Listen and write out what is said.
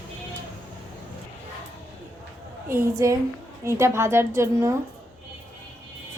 এই যে এইটা ভাজার জন্য।